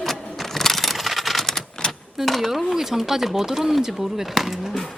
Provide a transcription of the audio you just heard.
근데 열어보기 전까지 뭐 들었는지 모르겠다, 얘는.